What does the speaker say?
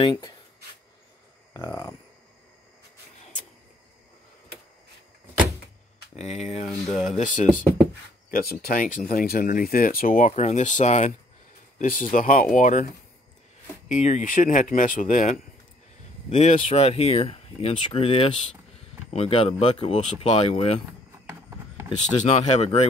Sink. And this is got some tanks and things underneath it. So we'll walk around this side. This is the hot water heater. You shouldn't have to mess with that. This right here, you unscrew this. We've got a bucket we'll supply you with. This does not have a gray